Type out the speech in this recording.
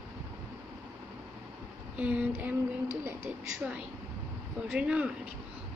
And I'm going to let it dry for an hour.